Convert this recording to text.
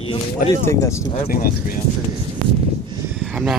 How do you take that stupid thing that's 3M? I'm not.